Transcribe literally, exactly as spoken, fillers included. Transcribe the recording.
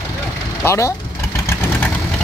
Vào nữa.